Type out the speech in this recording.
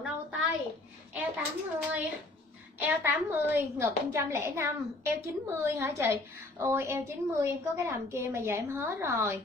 Nâu tây, eo 80, eo 80, ngực 105, eo 90 hả chị? Ôi eo 90 em có cái đầm kia mà giờ em hết rồi.